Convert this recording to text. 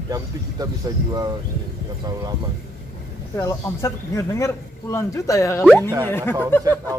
Yang penting kita bisa jual ini nggak terlalu lama. Tapi kalau omset denger-dengar puluhan juta ya kalau ini ya. Kalau omset.